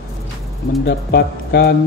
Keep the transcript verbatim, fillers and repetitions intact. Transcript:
Mendapatkan.